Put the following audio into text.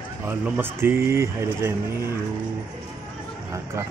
नमस्ते, अहिले चाहिँ हामी यो।